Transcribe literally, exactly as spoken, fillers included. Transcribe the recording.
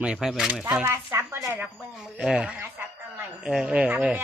ไม้ไผ่ไปไม้ไผ่ แต่ว่าสับบ่ได้หรอกมึงมือ เออ หาสับทำไม เออเออเออ